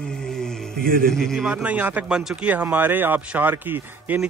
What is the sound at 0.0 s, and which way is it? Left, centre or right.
Music, centre.